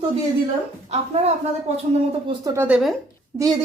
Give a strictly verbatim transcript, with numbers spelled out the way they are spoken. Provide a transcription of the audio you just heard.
তো দিয়ে দিলাম, আপনারা আপনাদের পছন্দ মতো পোস্তটা দেবেন। দিয়ে।